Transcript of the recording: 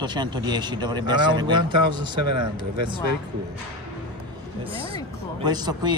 1810 dovrebbe essere Around quello. 1700. That's very cool. Very cool. Questo qui.